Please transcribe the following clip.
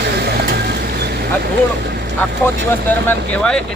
આ ધૂળ આખો દિવસ દરમિયાન કહેવાય.